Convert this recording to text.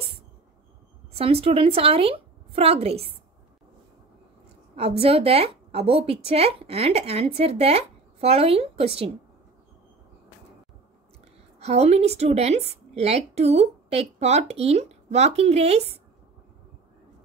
Some students are in frog race. Observe the above picture and answer the following question. How many students like to take part in walking race?